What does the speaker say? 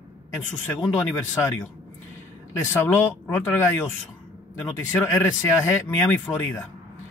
En su segundo aniversario. Les habló Roberto Galloso, de Noticiero RCAG, Miami, Florida.